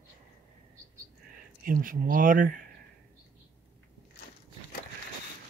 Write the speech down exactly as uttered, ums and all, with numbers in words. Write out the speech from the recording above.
Give him some water.